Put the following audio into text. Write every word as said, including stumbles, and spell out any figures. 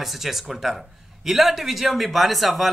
చేసుకుంటారు. ఇలాంటి విజయం మీ బానిస అవ్వాలి.